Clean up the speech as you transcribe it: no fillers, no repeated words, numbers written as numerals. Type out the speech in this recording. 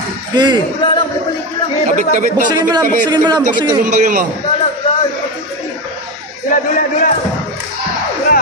Sige. Kabit, kabit. Boxingin mo lang, boxingin mo lang, boxingin. Kabit, mo. Dula, dula, dula.